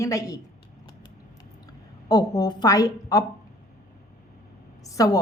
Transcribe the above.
ยังใดอีก โอ้โห Five of Swords.